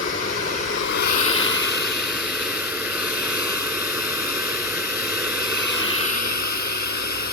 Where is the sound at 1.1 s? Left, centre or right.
Left.